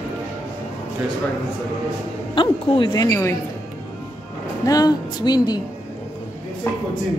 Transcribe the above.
Okay, it's fine inside. I'm cool with anyway. No, it's windy. Take 14.